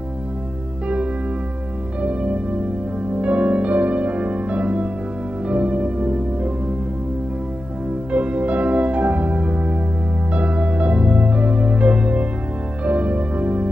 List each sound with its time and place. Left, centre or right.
2.0 s music: right
8.1 s music: right